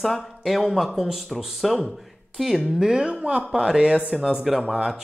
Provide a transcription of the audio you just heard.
Essa é uma construção que não aparece nas gramáticas.